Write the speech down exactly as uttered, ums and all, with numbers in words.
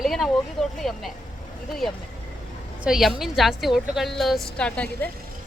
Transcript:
ಬೆಳಿಗ್ಗೆ ನಾವು ಹೋಗಿದ್ದು ಹೋಟ್ಲು ಎಮ್ಮೆ, ಇದು ಎಮ್ಮೆ. ಸೊ ಎಮ್ಮಿನ ಜಾಸ್ತಿ ಹೋಟ್ಲುಗಳು ಸ್ಟಾರ್ಟ್ ಆಗಿದೆ.